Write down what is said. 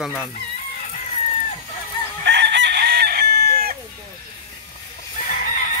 Andando.